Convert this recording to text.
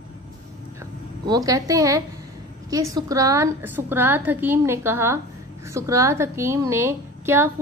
वो कहते हैं कि सुकरात हकीम ने कहा, सुकरात हकीम ने क्या।